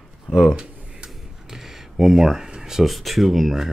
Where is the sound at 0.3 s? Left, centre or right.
Centre.